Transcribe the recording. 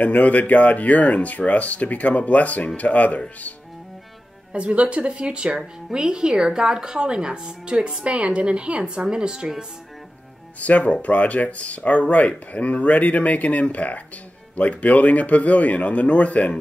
And know that God yearns for us to become a blessing to others. As we look to the future, we hear God calling us to expand and enhance our ministries. Several projects are ripe and ready to make an impact, like building a pavilion on the north end.